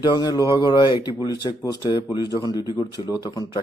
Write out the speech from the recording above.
চিটাগংয়ের লোহাগড়ায় একটি police চেকপোস্টে police যখন duty করছিল তখন।